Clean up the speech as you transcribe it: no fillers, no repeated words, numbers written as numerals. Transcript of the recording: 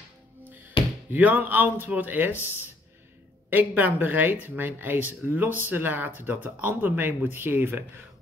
Jouw antwoord is: ik ben bereid mijn eis los te laten dat de ander mij moet geven.